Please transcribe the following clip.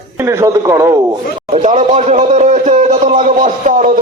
শোধ করো। চারপাশে হতে রয়েছে যত লাখ বস্তার।